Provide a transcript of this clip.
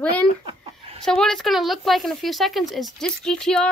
Win. So what it's going to look like in a few seconds is this GTR.